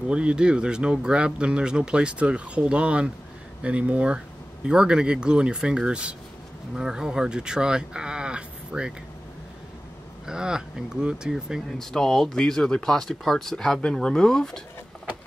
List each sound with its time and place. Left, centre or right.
0.1 s speech: centre
10.2 s speech: centre
11.8 s speech: centre